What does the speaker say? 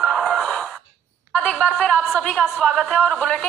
एक बार फिर आप सभी का स्वागत है और बुलेटिन।